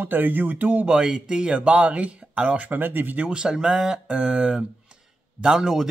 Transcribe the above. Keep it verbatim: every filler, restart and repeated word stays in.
YouTube a été barré. Alors, je peux mettre des vidéos seulement euh, downloadées.